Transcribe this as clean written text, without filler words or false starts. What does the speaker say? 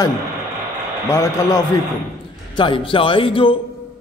بارك الله فيكم. طيب سأعيد.